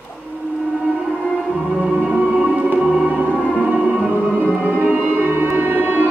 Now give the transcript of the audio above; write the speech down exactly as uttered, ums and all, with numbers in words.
(no speech)